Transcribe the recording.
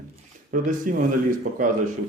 Передусім, евангеліст показує, що